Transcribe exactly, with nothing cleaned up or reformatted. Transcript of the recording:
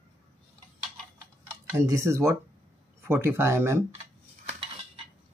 And this is what forty-five millimeters.